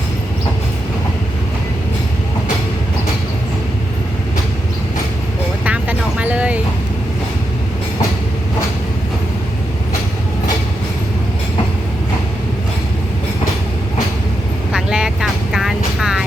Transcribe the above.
โอ้ตามกันออกมาเลย ครั้งแรกกับการถ่าย